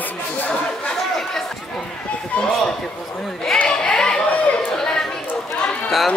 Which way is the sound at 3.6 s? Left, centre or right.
Centre.